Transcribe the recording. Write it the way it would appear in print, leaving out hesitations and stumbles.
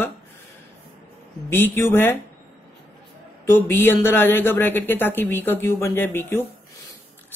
B cube है तो B अंदर आ जाएगा ब्रैकेट के, ताकि बी का क्यूब बन जाए बी क्यूब।